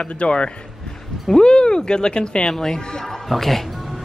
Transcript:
The door. Woo, good looking family. Okay.